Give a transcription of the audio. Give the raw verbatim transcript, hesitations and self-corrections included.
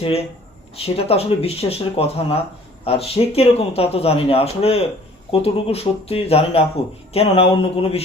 ছেড়ে, সেটা তো আসলে বিশ্বাসের কথা না। আর সে কিরকম তা তো জানি না, আসলে কতটুকু সত্যি জানি না আপু, কেননা অন্য কোনো বিষয়।